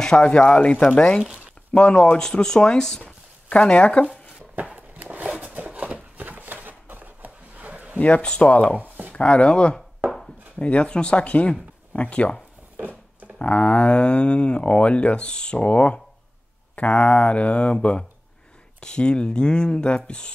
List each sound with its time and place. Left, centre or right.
0.0 s speech: centre
3.4 s speech: left
4.6 s a sound: right
8.0 s speech: left
12.7 s a sound: right
13.4 s speech: left
18.8 s speech: centre